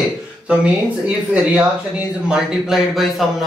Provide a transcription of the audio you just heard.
So means if a reaction is multiplied by some